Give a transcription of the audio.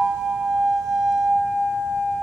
(no speech)